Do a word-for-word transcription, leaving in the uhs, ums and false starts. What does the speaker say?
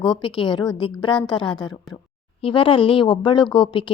ಗೋಪಿಕೆಯರು ದಿಗ್ಭ್ರಾಂತರಾದರು. ಇವರಲ್ಲಿ ಒಬ್ಬಳು ಗೋಪಿಕೆ.